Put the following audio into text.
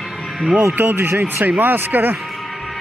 Um montão de gente sem máscara.